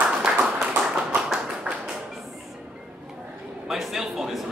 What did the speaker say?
My cell phone is